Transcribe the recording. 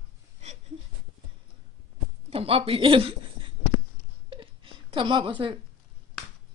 Kom op igen. Kom op og selv.